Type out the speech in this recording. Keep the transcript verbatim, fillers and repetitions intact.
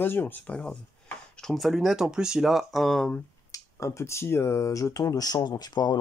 C'est pas grave. Schtroumpf à lunettes, en plus, il a un, un petit euh, jeton de chance, donc il pourra relancer.